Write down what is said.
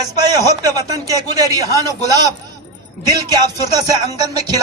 जज्बा हुब्ब वतन के गुले रिहान और गुलाब दिल के अफसुर्दा से आंगन में खिला।